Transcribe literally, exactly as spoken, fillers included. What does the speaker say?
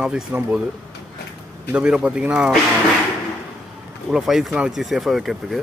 Office தான் போகுது. இந்த பீரோ பார்த்தீங்கன்னா உள்ள ஃபைல்ஸ்லாம் வச்சு சேஃபாக வைக்கிறதுக்கு.